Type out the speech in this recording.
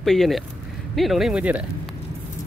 ពីរនេះនេះក្នុងនេះមួយទៀត។